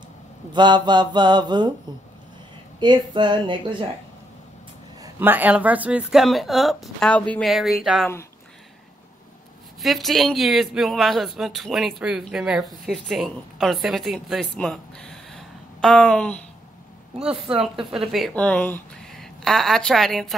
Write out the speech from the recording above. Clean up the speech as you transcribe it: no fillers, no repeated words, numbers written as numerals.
Va va va voom. It's a negligee. My anniversary is coming up. I'll be married 15 years. Been with my husband 23. We've been married for 15 on the 17th of this month. A little something for the bedroom. I tried to